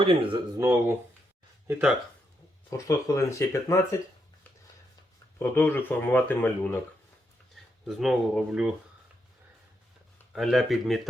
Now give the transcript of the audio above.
Потім знову. І так, пройшло хвилин ще 15. Продовжую формувати малюнок. Знову роблю аля підмітання.